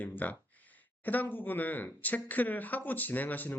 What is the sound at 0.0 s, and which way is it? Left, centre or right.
Speech, left.